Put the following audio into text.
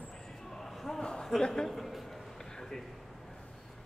Okay.